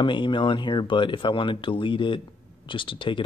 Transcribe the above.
My email in here, but if I want to delete it just to take it